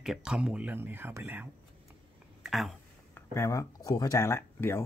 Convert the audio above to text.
เก็บข้อมูลเรื่องนี้เข้าไปแล้ว อ้าว แปลว่าครูเข้าใจละเดี๋ยว